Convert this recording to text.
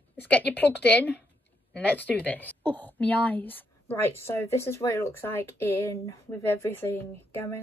Let's get you plugged in and let's do this. Oh, my eyes. Right, so this is what it looks like in with everything going.